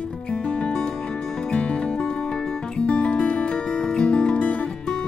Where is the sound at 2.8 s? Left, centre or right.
Left.